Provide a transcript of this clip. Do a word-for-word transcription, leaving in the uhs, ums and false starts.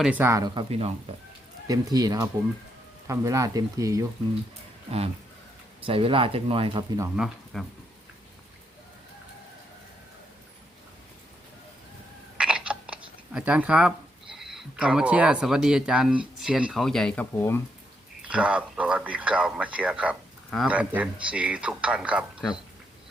ได้ซาหรอกครับพี่น้องก็เต็มที่แล้วครับผมทำเวลาเต็มที่อยู่อืมอ่าใส่เวลาจักหน่อยครับพี่น้องเนาะครับ อาจารย์ครับก็มาเชียร์สวัสดีอาจารย์เซียนเขาใหญ่ครับผม ครับ สวัสดีก้าวมาเชียร์ครับ ครับ และ อาจารย์ FC ทุกท่านครับ ครับ